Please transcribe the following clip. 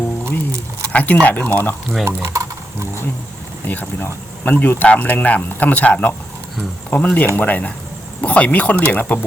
ยหากินยากด้วยหมอเนาะ แม่นเลย โอ้ยนี่ครับพี่น้องมันอยู่ตามแหล่งน้ำธรรมชาติเนาะ เพราะมันเลี้ยงบ่ได้นะบ่ค่อยมีคนเลี้ยงนะปลาบู